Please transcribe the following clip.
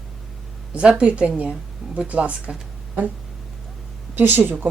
Запитання, будь ласка. Пишіть у.